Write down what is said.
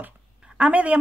Amelia.